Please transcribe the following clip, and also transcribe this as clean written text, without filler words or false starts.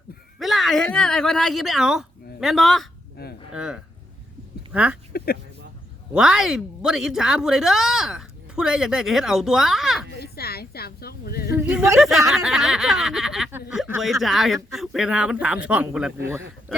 เวลาอ้ายเฮ็ดงานอ้ายค่อยถ่ายคลิปได้เอาแม่นบ่ เออ เออ ฮะ ว้าย บ่ได้อิจฉาผู้ใดเด้อ ผู้ใดอยากได้ก็เฮ็ดเอาตัว บ่อิจฉาสามช่องหมดเลย บ่อิจฉานะสามช่อง บ่อิจฉา เฮ็ดหามันสามช่องพุ่นละกู